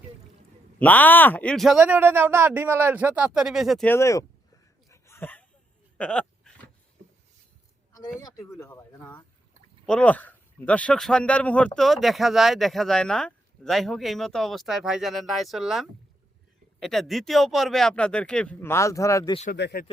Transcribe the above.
না ইলশা জানি ওটা নাও না, ডিমালা ইলশা তাড়াতাড়ি বেঁচে থিয়ে যাও। পড়বো। দর্শক, সন্ধ্যার মুহূর্ত দেখা যায় দেখা যায় না, যাই হোক এই মতো অবস্থায় ভাইজানের নাই চললাম। এটা দ্বিতীয় পর্বে আপনাদেরকে মাছ ধরার দৃশ্য দেখাইতে।